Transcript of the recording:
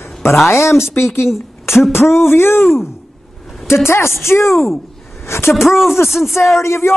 But I am speaking to prove you, to test you, to prove the sincerity of your